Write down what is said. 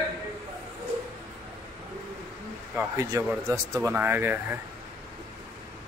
काफ़ी ज़बरदस्त बनाया गया है।